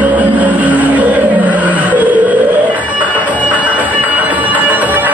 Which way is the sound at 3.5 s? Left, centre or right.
Centre.